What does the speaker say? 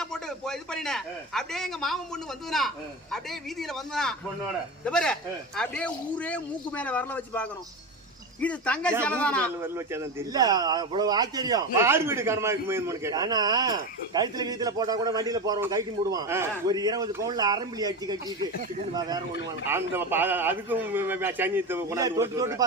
போட்டு இது பண்ணினேன். அப்படியே எங்க மாமன் பொண்ணு வந்ததுனா, அப்படியே வீதியில வந்தனா, பொண்ணோட இந்த பாரு, அப்படியே ஊரே மூக்கு மேல வரல வச்சு பாக்கணும். இது தங்க சேலை தானா? வரல வச்சாதான் தெரியும். இல்ல, அவ்வளவு ஆச்சரியம். பார் வீடு கனமா இருக்குமே கேட்டேன். ஆனா கழுத்துல கழுத்துல போட்டா கூட வண்டியில போறவன் கழட்டி மூடுவான். ஒரு 20 பவுன்ல அரம்பிளி அடிச்சு கட்டிட்டு இதுன்னு வா, வேற ஒண்ணு வேணாம். அந்த அதுக்கும் சனியத்தை கொண்டாந்து இல்ல, தொட்டு தொட்டு.